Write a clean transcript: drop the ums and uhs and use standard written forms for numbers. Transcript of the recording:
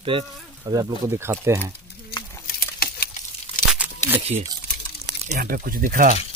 पे अभी आप लोग को दिखाते हैं। देखिए यहाँ पे कुछ दिखा।